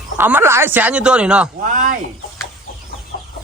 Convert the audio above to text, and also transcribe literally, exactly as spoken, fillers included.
เอามันหลายแสนอยู่ตัวนี่เนาะ ว้าย